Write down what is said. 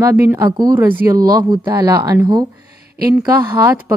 बिन अकूर रज़ी अल्लाह ताला अन्हो इनका हाथ।